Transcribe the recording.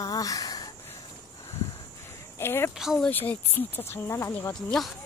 Air pollution이 진짜 장난 아니거든요.